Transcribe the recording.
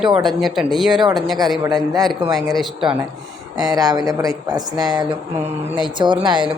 ഉടഞ്ഞിട്ടുണ്ട്. ഈ ഒരു ഉടഞ്ഞ കറി ഇവിടെ എല്ലാവർക്കും ഭയങ്കര ഇഷ്ടമാണ്. രാവിലെ ബ്രേക്ക്ഫാസ്റ്റിനായാലും നെയ്ച്ചോറിനായാലും.